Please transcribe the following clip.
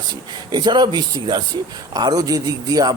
এছাড়াও বৃশ্চিক রাশি আরও যে দিক দিয়ে।